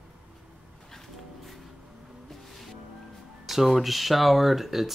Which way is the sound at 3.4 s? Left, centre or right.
Centre.